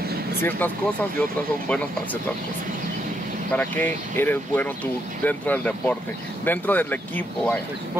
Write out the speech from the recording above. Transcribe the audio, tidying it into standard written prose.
Ciertas cosas y otras son buenos para ciertas cosas. ¿Para qué eres bueno tú dentro del deporte, dentro del equipo? Vaya. El equipo.